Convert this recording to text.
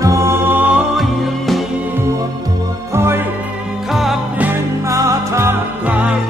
น้อย ค่อย คาบดินมาทำทาง